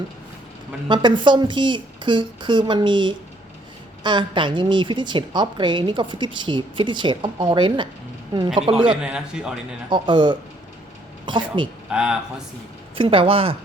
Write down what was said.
มัน มันเป็นส้มที่คือมันมี อ่ะต่างยังมี Fifty Shades of Grey นี่ก็ Fifty Shades of Orange อ่ะ เขาก็เลือก เลยนะชื่อ Orange เลยนะ เออ Cosmic Cosmic ซึ่งแปลว่า